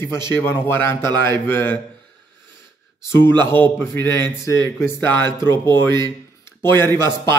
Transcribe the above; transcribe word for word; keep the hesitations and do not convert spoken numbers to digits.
Facevano quaranta live sulla Coppa Firenze, quest'altro, poi, poi arriva Spalletti.